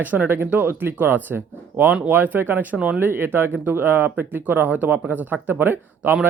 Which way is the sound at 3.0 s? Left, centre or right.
Right.